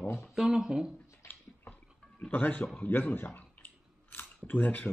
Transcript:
灯笼红。这还小，野生虾。昨天吃。